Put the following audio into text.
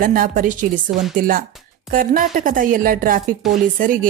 ಪರಿಶೀಲಿಸುವಂತಿಲ್ಲ. ಕರ್ನಾಟಕದ ಎಲ್ಲ ಟ್ರಾಫಿಕ್ ಪೊಲೀಸರಿಗೆ.